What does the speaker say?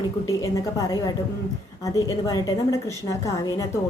കുട്ടി എന്നൊക്കെ പറയുമായിട്ട് അതെ എന്ന് പറഞ്ഞിട്ട് നമ്മുടെ കൃഷ്ണ കാവ്യനെ.